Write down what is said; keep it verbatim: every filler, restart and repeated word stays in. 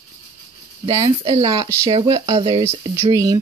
Dance a lot, share with others, dream.